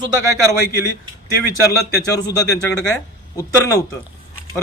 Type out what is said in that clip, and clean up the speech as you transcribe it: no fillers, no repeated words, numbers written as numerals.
सुद्धा काय कारवाई केली ते विचारलं, त्याच्यावर सुद्धा त्यांच्याकडे काय उत्तर नव्हतं.